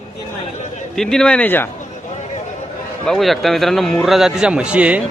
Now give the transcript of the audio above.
3-3 महिन्याच्या. बघू शकता मित्रांनो, मुर्रा जातीच्या म्हशी आहे.